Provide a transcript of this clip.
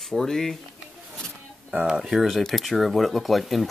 40. Here is a picture of what it looked like in